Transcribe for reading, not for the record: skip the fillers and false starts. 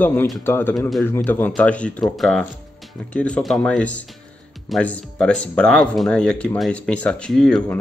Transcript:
Muito, tá? Eu também não vejo muita vantagem de trocar. Aqui ele só tá mais parece bravo, né? E aqui mais pensativo, né?